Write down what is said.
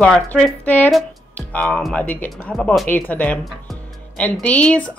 Are thrifted. I have about 8 of them. And these